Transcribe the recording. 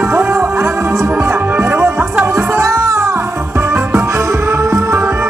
동구 아라리 지부입니다. 여러분 박수 한번 주세요.